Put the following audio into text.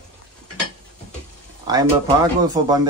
I'm a pagol for Bangladesh.